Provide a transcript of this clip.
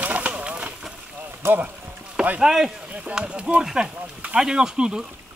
Dobar. Ajde. Daj, gurte. Ajde još tu.